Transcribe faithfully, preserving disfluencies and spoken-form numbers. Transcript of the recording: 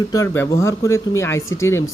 Computer ব্যবহার করে তুমি আইসিটির।